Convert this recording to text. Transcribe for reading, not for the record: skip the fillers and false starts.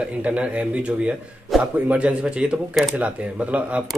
Internal MB जो भी है आपको इमरजेंसी में चाहिए तो वो कैसे लाते हैं। मतलब आपको।